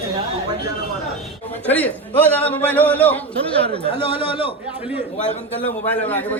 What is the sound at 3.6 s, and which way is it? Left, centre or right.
Speech, right.